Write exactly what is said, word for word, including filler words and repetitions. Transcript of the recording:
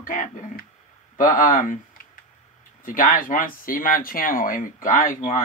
Happened. But um, if you guys want to see my channel, and if you guys want.